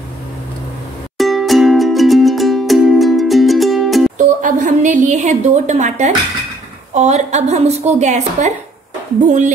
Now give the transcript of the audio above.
तो अब हमने लिए हैं 2 टमाटर और अब हम उसको गैस पर भून।